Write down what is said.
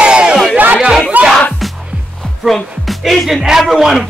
It starts from each and every one of